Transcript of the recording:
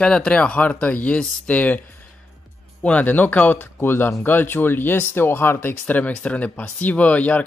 Cea de-a treia hartă este una de knockout, Cold Arm Gulch-ul, este o hartă extrem, extrem de pasivă, iar